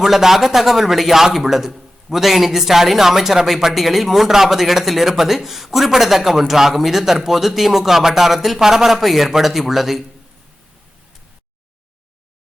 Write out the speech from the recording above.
உள்ளதாக தகவல் வெளியாகியுள்ளது. உதயநிதி ஸ்டாலின் அமைச்சரவை பட்டியலில் மூன்றாவது இடத்தில் இருப்பது குறிப்பிடத்தக்க ஒன்றாகும். இது தற்போது திமுக வட்டாரத்தில் பரபரப்பை ஏற்படுத்தியுள்ளது.